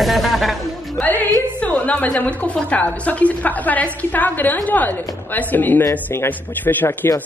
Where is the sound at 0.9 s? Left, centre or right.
Left.